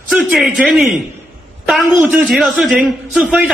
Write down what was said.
是解决你当务之急的事情，是非常。